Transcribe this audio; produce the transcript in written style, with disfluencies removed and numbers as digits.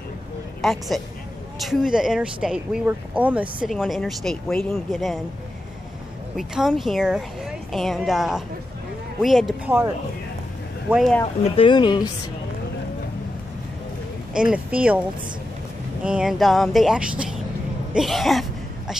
Exit to the interstate. We were almost sitting on the interstate waiting to get in. We come here and we had to park way out in the boonies in the fields, and they have a